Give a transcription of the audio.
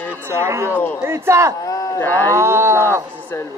Jetzt, Fabio! Jetzt! Nein, nicht laufen sie selber.